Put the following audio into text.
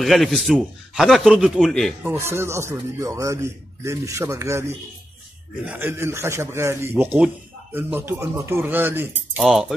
غالي في السوق، حضرتك ترد تقول إيه؟ هو الصياد أصلا بيبيع غالي لأن الشبك غالي، الخشب غالي، وقود، الموتور غالي.